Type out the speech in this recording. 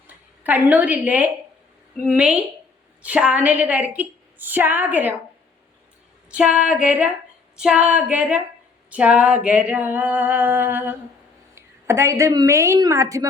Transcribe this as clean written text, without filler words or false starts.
കണ്ണൂരിലെ മെയിൻ ചാനലുകാർക്ക് ചാകര ചാകര ചാകര ചാകര. അതായത് മെയിൻ മാധ്യമ.